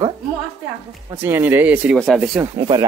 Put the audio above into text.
म अस्ति आएको। म चाहिँ यहाँनिर है यसरी ओसार्दैछु उपर।